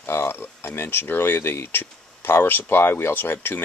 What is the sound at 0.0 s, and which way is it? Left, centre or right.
Speech, left.